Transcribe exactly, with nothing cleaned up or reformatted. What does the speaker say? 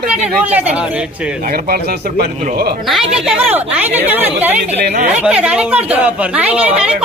Rule లేదండి. నగరపాలక సంస్థల పరిధిలో నాయకులకి ఎవరు నాయకులకి ఎవరు? నిధులైనా? కరెక్ట్, అది అడగకూడదు. నాయకులకి అడగకూడదు.